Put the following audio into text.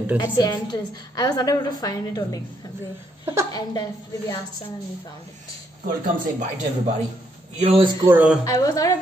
At the entrance. I was not able to find it only. And we asked someone and we found it. Squirrel, come say bye to everybody. Yo, Squirrel. I was not able.